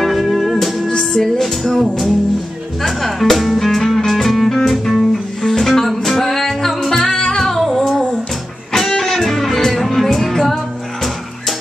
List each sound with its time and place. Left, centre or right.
0.0 s music: centre
0.9 s music: centre
7.4 s music: centre